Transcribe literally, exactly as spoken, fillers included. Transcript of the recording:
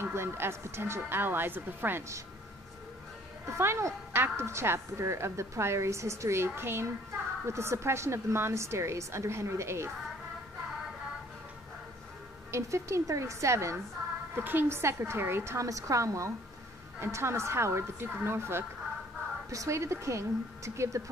England as potential allies of the French. The final active chapter of the priory's history came with the suppression of the monasteries under Henry the Eighth. In fifteen thirty-seven, the king's secretary, Thomas Cromwell, and Thomas Howard, the Duke of Norfolk, persuaded the king to give the